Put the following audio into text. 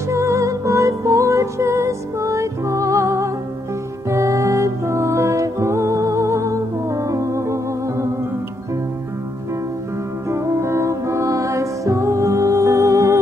My fortress, my God, and my all. Oh, my soul.